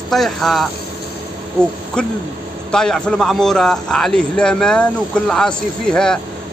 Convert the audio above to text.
طيحة، وكل طايع في المعمورة عليه لامان، وكل عاصي فيها.